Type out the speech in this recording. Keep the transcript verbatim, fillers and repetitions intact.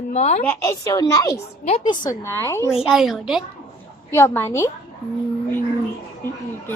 Mo? That is so nice. That is so nice. Wait, I hold it. You have money? Mm.